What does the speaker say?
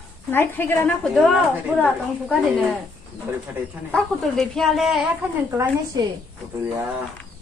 Nai phaigra na khudo, bura tong thuka de ne. Dori phadai thani. Ta kutul de phiya le, ekhan nang kwlai nai se. Kutul ya.